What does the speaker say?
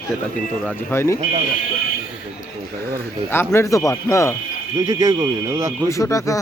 ক্রেতা কিন্তু রাজি হয়নি। আপনারই তো পাট না? 200 কেউ কমে না। 200 টাকা।